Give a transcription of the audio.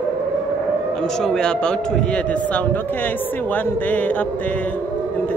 I'm sure we are about to hear the sound. Okay, I see one there, up there in the